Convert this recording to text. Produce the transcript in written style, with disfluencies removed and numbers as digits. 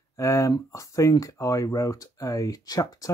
I think I wrote a chapter.